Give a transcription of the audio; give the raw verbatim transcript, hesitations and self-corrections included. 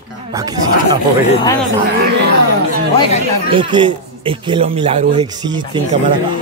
Pa' que sí está bueno. Es que, es que los milagros existen, camarada.